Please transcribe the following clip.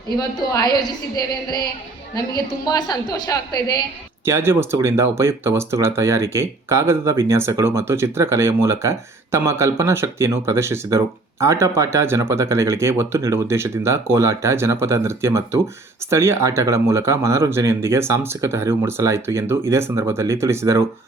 ಇವತ್ತು ಆಯೋಜಿಸಿದ್ದೇವೆ ಅಂದರೆ ನಮಗೆ ತುಂಬ ಸಂತೋಷ ಆಗ್ತಾ ಇದೆ. ತ್ಯಾಜ್ಯ ವಸ್ತುಗಳಿಂದ ಉಪಯುಕ್ತ ವಸ್ತುಗಳ ತಯಾರಿಕೆ, ಕಾಗದದ ವಿನ್ಯಾಸಗಳು ಮತ್ತು ಚಿತ್ರಕಲೆಯ ಮೂಲಕ ತಮ್ಮ ಕಲ್ಪನಾ ಶಕ್ತಿಯನ್ನು ಪ್ರದರ್ಶಿಸಿದರು. ಆಟ ಪಾಠ, ಜನಪದ ಕಲೆಗಳಿಗೆ ಒತ್ತು ನೀಡುವ ಉದ್ದೇಶದಿಂದ ಕೋಲಾಟ, ಜನಪದ ನೃತ್ಯ ಮತ್ತು ಸ್ಥಳೀಯ ಆಟಗಳ ಮೂಲಕ ಮನೋರಂಜನೆಯೊಂದಿಗೆ ಸಾಂಸ್ಕೃತಿಕ ಅರಿವು ಮೂಡಿಸಲಾಯಿತು ಎಂದು ಇದೇ ಸಂದರ್ಭದಲ್ಲಿ ತಿಳಿಸಿದರು.